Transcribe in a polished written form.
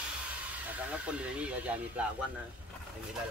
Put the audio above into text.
แต่สำหรับคนที่ไม่มีก็จะมีปลาวันนะไม่มีหล